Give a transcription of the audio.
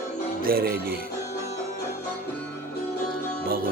Dereli. Bağı.